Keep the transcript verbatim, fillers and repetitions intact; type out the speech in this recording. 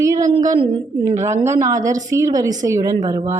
ஸ்ரீரங்க ரங்கநாதர் சீர்வரிசையுடன் வருவார்.